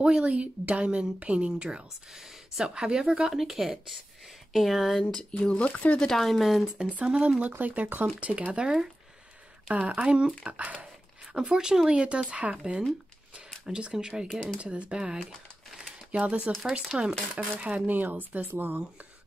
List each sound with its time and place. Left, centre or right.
0.0 s a woman's voice: right; by 5.0 s centre
5.1 s speech: centre
5.9 s speech: centre
7.0 s a woman's voice: right
11.3 s a woman's voice: centre
14.3 s speech: centre
14.6 s a woman's voice: right